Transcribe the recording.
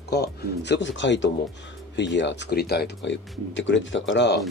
か、それこそカイトもフィギュア作りたいとか言ってくれてたから、